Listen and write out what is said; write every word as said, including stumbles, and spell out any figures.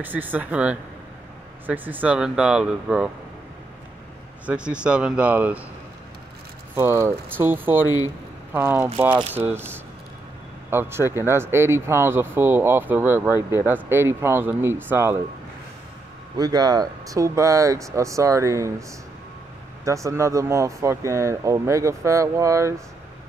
sixty-seven, sixty-seven dollars, bro. sixty-seven dollars for two forty pound boxes of chicken. That's eighty pounds of food off the rip right there. That's eighty pounds of meat solid. We got two bags of sardines. That's another motherfucking omega fat wise.